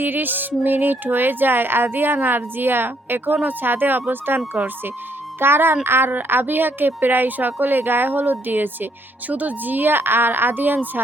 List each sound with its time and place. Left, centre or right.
0.0 s a woman's voice: right
4.4 s speech: right
5.4 s speech: right
6.1 s a woman's voice: right